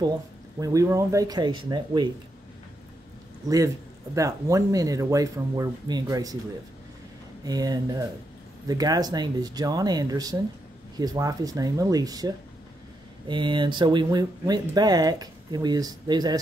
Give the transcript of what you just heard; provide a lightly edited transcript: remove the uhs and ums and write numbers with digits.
When we were on vacation that week, lived about 1 minute away from where me and Gracee live. And the guy's name is John Anderson. His wife is named Alicia. And so we went back, and they was asking